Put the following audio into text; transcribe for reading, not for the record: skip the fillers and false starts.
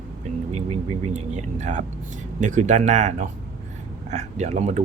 เป็นวิ่งวิ่งวิ่งวิ่งอย่างนี้นะครับ นี่คือด้านหน้าเนาะ อ่ะเดี๋ยวเรามาดู